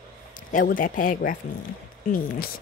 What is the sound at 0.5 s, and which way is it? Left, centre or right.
Speech, left.